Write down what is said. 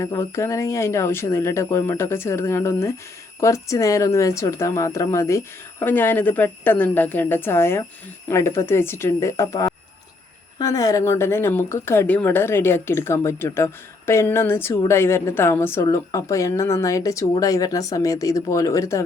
വെക്കുകയെന്നുണ്ടെങ്കിൽ അതിന്റെ ആവശ്യമൊന്നുമില്ല കേട്ടോ. കോഴിമുട്ടൊക്കെ ചേർത്ത് ഒന്ന് കുറച്ച് നേരം ഒന്ന് വെച്ച് കൊടുത്താൽ മാത്രം മതി. അപ്പോൾ ഞാനിത് പെട്ടെന്ന് ഉണ്ടാക്കേണ്ട ചായ അടുപ്പത്ത് വെച്ചിട്ടുണ്ട്. അപ്പോൾ ആ നേരം കൊണ്ട് തന്നെ നമുക്ക് കടിയും ഇവിടെ റെഡിയാക്കി എടുക്കാൻ പറ്റും കേട്ടോ. അപ്പോൾ എണ്ണ ഒന്ന് ചൂടായി വരുന്ന താമസമുള്ളൂ. അപ്പോൾ എണ്ണ നന്നായിട്ട് ചൂടായി വരുന്ന സമയത്ത് ഇതുപോലെ ഒരു തവ.